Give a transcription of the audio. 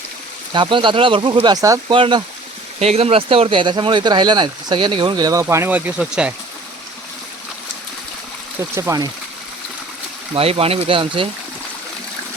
ह्या पण कातळा भरपूर खूप असतात, पण हे एकदम रस्त्यावरती आहे, त्याच्यामुळे इथं राहिलं नाहीत, सगळ्यांनी घेऊन गेले. बघा, पाणी बघा किती स्वच्छ आहे, स्वच्छ पाणी. बाई पाणी पितात आमचे.